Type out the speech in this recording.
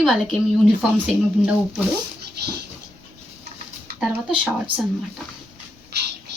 వాళ్ళకేమి uniforms ఏమి ఉండవు ఇప్పుడు. తర్వాత షార్ట్స్ అన్నమాట.